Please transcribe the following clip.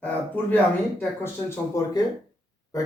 পূর্বে আমি tag question সম্পর্কে।